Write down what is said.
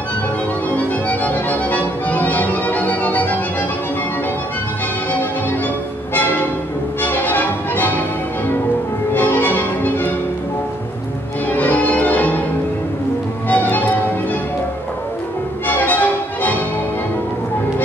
(no speech)